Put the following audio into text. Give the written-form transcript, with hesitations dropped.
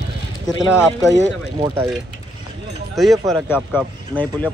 कितना आपका ये मोटा है। तो ये फ़र्क है आपका नई पुलिया।